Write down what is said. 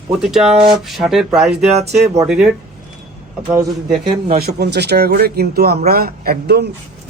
প্রতিটা শার্টের প্রাইস দেওয়া আছে, বডি রেট আপনারা যদি দেখেন 950 টাকা করে, কিন্তু আমরা একদম